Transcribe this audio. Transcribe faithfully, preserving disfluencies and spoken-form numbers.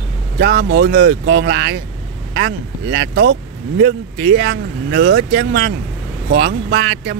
Cho mọi người còn lại ăn là tốt, nhưng chỉ ăn nửa chén măng khoảng ba trăm.